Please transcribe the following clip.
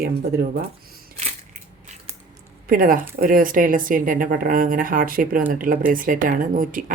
80 രൂപ. പിന്നെ അതാ ഒരു സ്റ്റെയിൻലെസ് സ്റ്റീലിന്റെ തന്നെ ബട്ടർ ഇങ്ങനെ ഹാർട്ട് ഷേപ്പിൽ വന്നിട്ടുള്ള ബ്രേസ്ലെറ്റ് ആണ്.